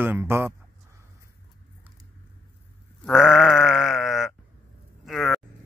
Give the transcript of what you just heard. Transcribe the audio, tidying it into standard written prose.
Bob.